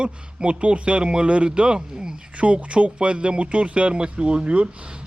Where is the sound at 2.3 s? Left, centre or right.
Right.